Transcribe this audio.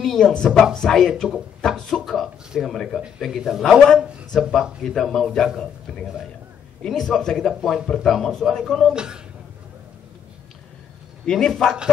Ini yang sebab saya cukup tak suka dengan mereka. Dan kita lawan sebab kita mau jaga kepentingan rakyat. Ini sebab saya kata poin pertama soal ekonomi. Ini fakta.